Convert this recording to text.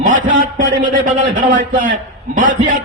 माझ्या आटपाडीमध्ये बदल घडवायचा आहे. माझी.